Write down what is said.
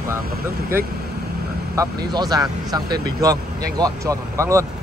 Và ngập nước thủy kích, pháp lý rõ ràng, sang tên bình thường, nhanh gọn cho các bác luôn.